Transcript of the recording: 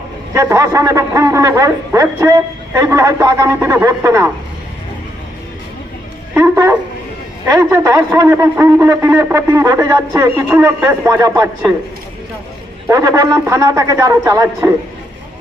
যে ধর্ষণ এবং খুনগুলো ঘটছে, এইগুলো হয়তো আগামী দিনে ঘটতো না। কিন্তু এই যে ধর্ষণ এবং খুনগুলো দিনের পর দিন ঘটে যাচ্ছে, কিছু লোক বেশ মজা পাচ্ছে। ওই যে বললাম, থানাটাকে যারা চালাচ্ছে।